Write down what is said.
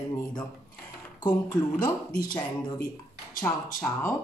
Nido. Concludo dicendovi ciao ciao.